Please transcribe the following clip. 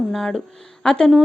ఉన్నాడు. అతను.